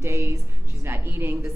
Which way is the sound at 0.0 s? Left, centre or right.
Right.